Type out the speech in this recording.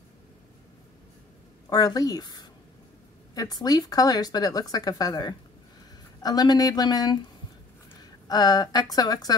Or a leaf. It's leaf colors, but it looks like a feather. A lemonade lemon, XOXO